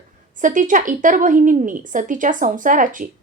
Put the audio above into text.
सतीच्या इतर बहिणींनी सतीच्या संसाराची.